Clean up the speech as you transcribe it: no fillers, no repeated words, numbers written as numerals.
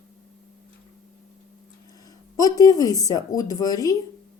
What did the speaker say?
Подивися у дворі.